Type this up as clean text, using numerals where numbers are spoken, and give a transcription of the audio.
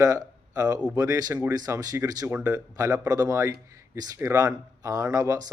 ഉപദേശം കൂടി സംശീകരിച്ചുകൊണ്ട് ഫലപ്രദമായി ഇറാൻ ആണവ.